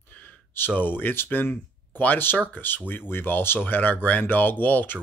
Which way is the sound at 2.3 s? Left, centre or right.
Left.